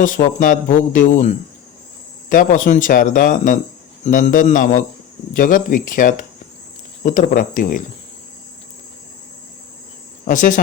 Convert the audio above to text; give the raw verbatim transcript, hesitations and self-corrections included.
स्वप्नात भोग देऊन त्यापासून शारदा न नंदन नामक जगतविख्यात पुत्रप्राप्ती होईल असे.